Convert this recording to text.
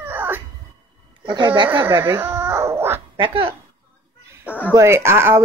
Okay, back up, baby. Back up. But I